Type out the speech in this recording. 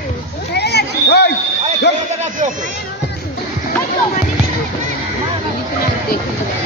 ইলিশ মাছ দেখে।